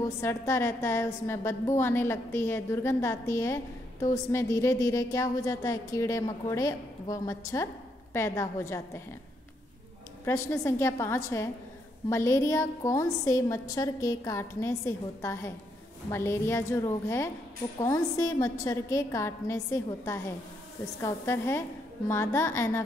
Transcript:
वो सड़ता रहता है, उसमें बदबू आने लगती है, दुर्गंध आती है, तो उसमें धीरे धीरे क्या हो जाता है, कीड़े मकोड़े व मच्छर पैदा हो जाते हैं। प्रश्न संख्या 5 है, मलेरिया कौन से मच्छर के काटने से होता है? मलेरिया जो रोग है वो कौन से मच्छर के काटने से होता है? तो इसका उत्तर है मादा।